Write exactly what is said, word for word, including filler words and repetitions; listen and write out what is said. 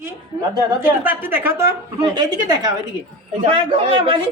দাদা দাদা। একটু দাঁতটি দেখাও তো, এদিকে দেখাও, এদিকে। মা গো মা, মানে।